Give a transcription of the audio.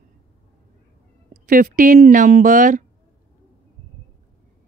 15 number.